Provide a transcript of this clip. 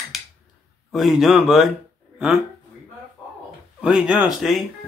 What are you doing, bud? Huh? What are you doing, Steve?